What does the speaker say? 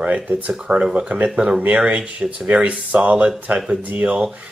Right? It's a card of a commitment or marriage. It's a very solid type of deal.